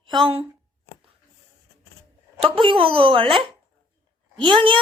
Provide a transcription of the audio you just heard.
형. 떡볶이 먹으러 갈래? 이형이.